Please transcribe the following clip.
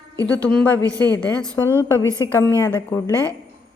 ಇದು ತುಂಬ ಬಿಸಿ ಇದೆ. ಸ್ವಲ್ಪ ಬಿಸಿ ಕಮ್ಮಿ ಆದ ಕೂಡಲೇ.